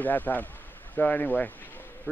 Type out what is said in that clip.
That time. So anyway.